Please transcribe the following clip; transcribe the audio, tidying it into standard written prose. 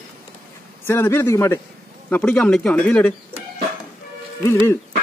சரி, அந்த வீலை தூக்கி மாட்டேன், நான் பிடிக்காம நிற்கும். அந்த வீல் எடு, வீல் வீல்.